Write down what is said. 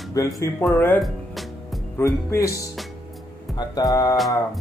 Bell pepper red, green peas, at